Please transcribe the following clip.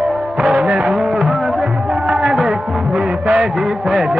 सज सज।